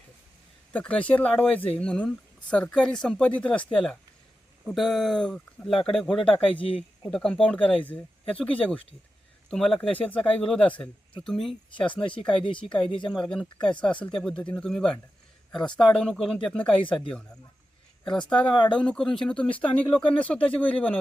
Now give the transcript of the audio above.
तर क्रशरला अडवायचं आहे म्हणून सरकारी संपादित रस्त्याला कुठं लाकडं खोडं टाकायची, कुठं कंपाऊंड करायचं, ह्या चुकीच्या गोष्टी आहेत. तुम्हाला क्रशरचा काही विरोध असेल तर तुम्ही शासनाशी कायद्याच्या मार्गाने कसं असेल त्या पद्धतीनं तुम्ही भांडा. रस्ता अडवणूक करून त्यातनं काही साध्य होणार नाही. रस्ता अडवणूक करून तुम्ही स्थानिक लोकांना स्वतःचे बैरी बनवता.